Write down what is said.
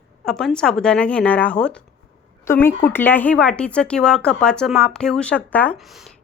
आपण साबुदाणा घेणार आहोत. तुम्ही कुठल्याही वाटीचं किंवा कपाचं माप ठेवू शकता.